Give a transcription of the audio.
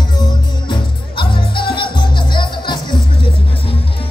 Vamos a cantar más fuerte hacia atrás que se escuche, chicos.